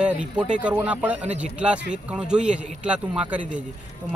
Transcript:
રિપોર્ટે કરવો ના પડે અને જેટલા શ્વેતકણો જોઈએ છે એટલા તું માં કરી દેજે. તો.